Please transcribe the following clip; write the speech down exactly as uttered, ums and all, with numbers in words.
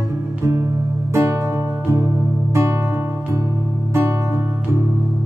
(no speech)